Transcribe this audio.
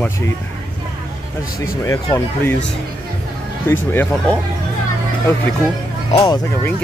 Much heat. I just need some aircon, please. Please some aircon. Oh, that looks pretty cool. Oh, it's like a rain.